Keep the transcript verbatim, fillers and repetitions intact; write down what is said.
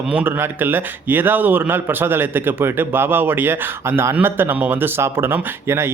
மூன்று நாட்களில் ஏதாவது ஒரு நாள் பிரசாதாலயத்துக்கு போயிட்டு பாபாவுடைய அந்த அன்னத்தை நம்ம வந்து சாப்பிடணும். ஏன்னா.